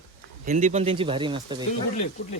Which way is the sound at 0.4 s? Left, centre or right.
Right.